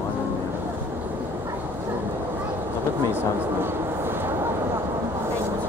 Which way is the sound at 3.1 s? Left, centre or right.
Right.